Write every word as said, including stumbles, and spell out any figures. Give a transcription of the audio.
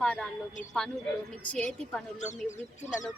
వ్యాపారాల్లో, మీ పనుల్లో, మీ చేతి పనుల్లో, మీ వృత్తులలో.